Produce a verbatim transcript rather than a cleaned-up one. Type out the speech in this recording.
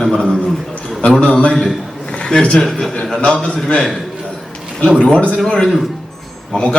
പറഞ്ഞതുകൊണ്ട് അതുകൊണ്ട് നന്നായില്ലേ? തീർച്ചയായിട്ടും, തീർച്ചയായിട്ടും. രണ്ടാമത്തെ സിനിമയായില്ലേ? അല്ല, ഒരുപാട് സിനിമ കഴിഞ്ഞു. മമ്മൂക്ക.